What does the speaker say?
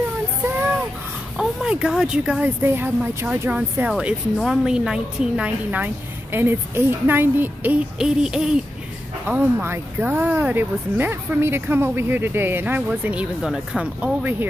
On sale. Oh my God, you guys, they have my charger on sale. It's normally $19.99 and it's $8.88. Oh my God, it was meant for me to come over here today and I wasn't even gonna come over here.